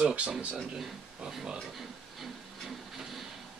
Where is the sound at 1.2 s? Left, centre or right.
Centre.